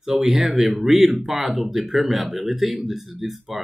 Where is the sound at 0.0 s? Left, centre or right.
Centre.